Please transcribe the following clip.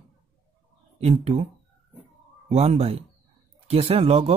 Into one by কি আছে? Log of.